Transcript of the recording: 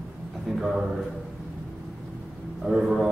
I think our overall